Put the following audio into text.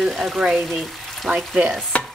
A gravy like this.